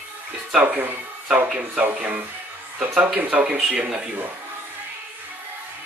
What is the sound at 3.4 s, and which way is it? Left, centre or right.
Speech, centre.